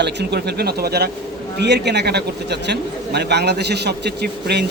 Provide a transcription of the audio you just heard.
Collection করে ফেলবেন, অথবা যারা বিয়ের কেনাকাটা করতে চাচ্ছেন, মানে বাংলাদেশের সবচেয়ে চিপ।